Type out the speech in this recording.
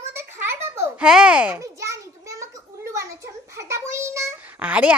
মধ্যে খাবার পাবো? হ্যাঁ। আমি জানি তুমি আমাকে উল্লু বানাচ্ছ, আমি ফাটাবোই না। আরে।